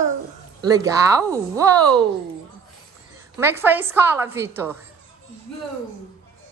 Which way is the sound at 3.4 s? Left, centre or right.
Centre.